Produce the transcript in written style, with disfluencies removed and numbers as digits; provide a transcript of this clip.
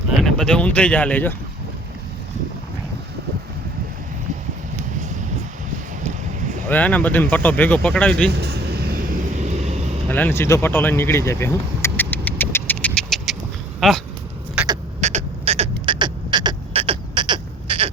અને બધે ઊંધે જ હાલે જો. હવે આને બધે પટ્ટો ભેગો પકડાવી દી, એટલે એને સીધો પટ્ટો લઈને નીકળી જાય હું. હા.